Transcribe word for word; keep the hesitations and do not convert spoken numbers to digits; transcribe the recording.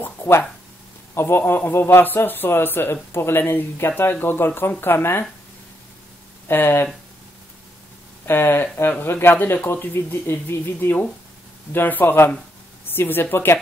Pourquoi? On va, on, on va voir ça sur, sur, pour le navigateur Google Chrome, comment euh, euh, regarder le contenu vidéo d'un forum si vous n'êtes pas capable.